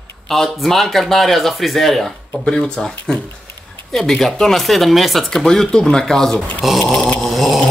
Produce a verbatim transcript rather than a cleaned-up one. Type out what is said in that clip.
A zmanjka denarja za frizerja, pa brivca. Jebi ga, to naslednji mesec, ko bo YouTube nakazal. Oh.